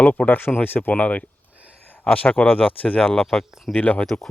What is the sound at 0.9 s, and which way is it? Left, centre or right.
Speech, left.